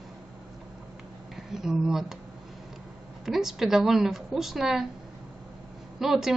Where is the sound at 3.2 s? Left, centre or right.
Centre.